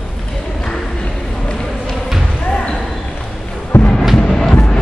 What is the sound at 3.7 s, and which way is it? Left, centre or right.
Music, left.